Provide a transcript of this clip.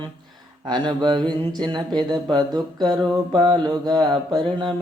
అనుభవించిన పిదప దుఃఖ రూపాలుగా.